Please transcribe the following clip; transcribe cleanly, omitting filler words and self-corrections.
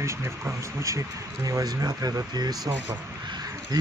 Ни в коем случае не возьмет этот US Open.